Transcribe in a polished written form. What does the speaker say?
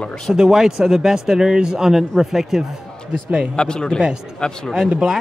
So the whites are the best sellers on a reflective display. Absolutely. The best. Absolutely. And the black?